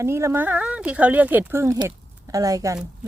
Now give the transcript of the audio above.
อันนี้ละมั้งที่เขาเรียกเห็ดผึ้งเห็ดอะไรกัน